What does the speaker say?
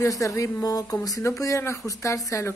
De ritmo, como si no pudieran ajustarse a lo